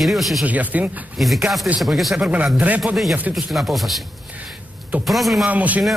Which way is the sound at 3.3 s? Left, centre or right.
Centre.